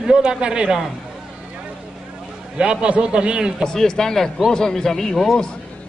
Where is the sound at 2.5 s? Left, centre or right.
Right.